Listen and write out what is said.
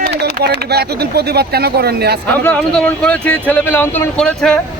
আন্দোলন করেননি বা এতদিন প্রতিবাদ কেন করেননি? আজকে আমরা আন্দোলন করেছি, ছেলেপেলে আন্দোলন করেছে।